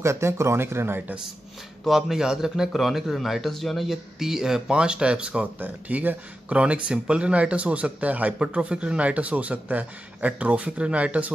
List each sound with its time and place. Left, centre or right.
0.0 s speech: right
1.9 s a man's voice: centre
5.6 s a man's voice: right